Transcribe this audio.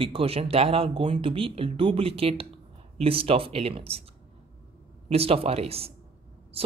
Recursion, there are going to be a duplicate list of elements, list of arrays. So